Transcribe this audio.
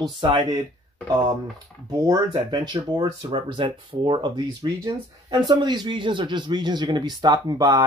Double-sided boards, adventure boards, to represent 4 of these regions. And some of these regions are just regions you're going to be stopping by.